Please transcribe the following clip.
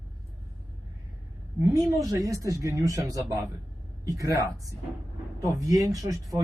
Mimo że jesteś geniuszem zabawy i kreacji, to większość twoich